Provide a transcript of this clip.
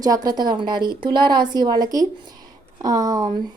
జాగ్రత్తగా ఉండాలి. తులారాశి వాళ్ళకి.